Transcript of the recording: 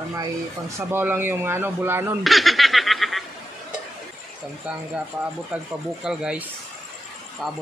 May pangsabaw lang yung mga ano, bulanon. Samtang paabot tag pabukal guys. Paabot.